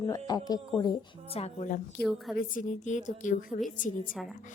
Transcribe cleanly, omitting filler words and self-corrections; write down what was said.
এক এক করে চা করলাম। কেউ খাবে চিনি দিয়ে, তো কেউ খাবে চিনি ছাড়া।